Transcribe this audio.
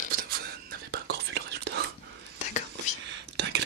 Vous n'avez pas encore vu le résultat. D'accord, oui. Dans quelques